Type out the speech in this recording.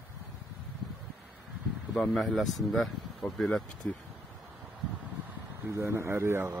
Bu da məhləsində o belə bitib. Bir dənə ərik ağacı.